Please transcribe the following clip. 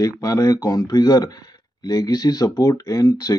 देख पा रहे हैं configure legacy support and.